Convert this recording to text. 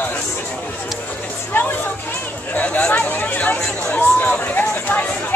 No, it's okay. Yeah, that is.